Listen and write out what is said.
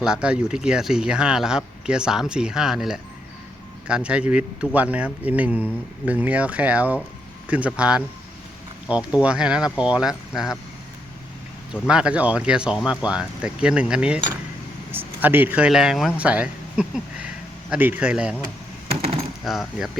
หลักๆก็อยู่ที่เกียร์4เกียร์5แล้วครับ เกียร์3 4 5นี่แหละ การใช้ชีวิตทุกวันนะครับอีหนึ่งหนึ่งเนี่ยก็แค่เอาขึ้นสะพาน ออกตัวแค่นั้นนะพอแล้วนะครับ ส่วนมากก็จะออกกันเกียร์2มากกว่า แต่เกียร์1คันนี้ อดีตเคยแรงมั้งใส่ อดีตเคยแรงมั้งเดี๋ยว